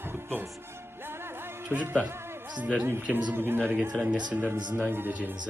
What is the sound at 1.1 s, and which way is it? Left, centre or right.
Music, right.